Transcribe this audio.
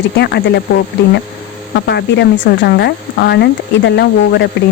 இருக்கேன், அதில் போ அப்படின்னு. அப்போ அபிராமி சொல்கிறாங்க, ஆனந்த் இதெல்லாம் ஓவர் அப்படின்னு.